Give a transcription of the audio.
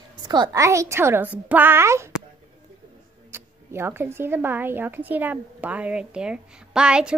It's called I Hate Turtles. Bye. Y'all can see the bye. Y'all can see that bye right there. Bye to.